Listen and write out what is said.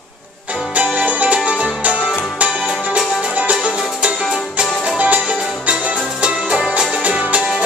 (no speech)